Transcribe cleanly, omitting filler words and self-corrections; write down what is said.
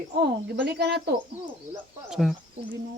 Oh, gibalikan na to. Sa Oh, Ginoo.